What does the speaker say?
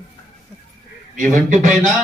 మీ ఒంటి పైన.